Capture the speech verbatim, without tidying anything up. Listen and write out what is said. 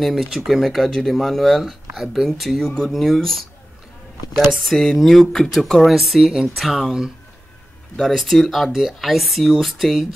Name is Chukwuemeka Jude Emmanuel. I bring to you good news. There's a new cryptocurrency in town that is still at the I C O stage.